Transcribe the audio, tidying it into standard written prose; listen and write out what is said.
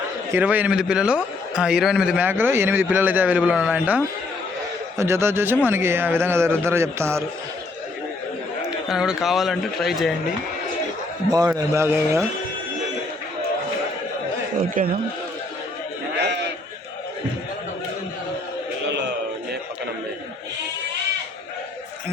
28 పిల్లలు, 28 మేకలు, 8 పిల్లలు అయితే అవైలబుల్ ఉన్నాయంట. జత వచ్చేసి మనకి ఆ విధంగా ధర చెప్తున్నారు. కానీ కూడా కావాలంటే ట్రై చేయండి. బాగున్నాయి బాగా. ఓకేనా? పిల్లలు పక్కన.